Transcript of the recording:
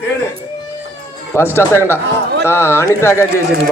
ஃபர்ஸ்டா செகண்டா? அனிதா ஜெயிச்சிருக்கு.